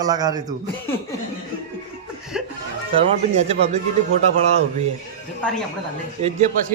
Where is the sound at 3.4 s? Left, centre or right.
Centre.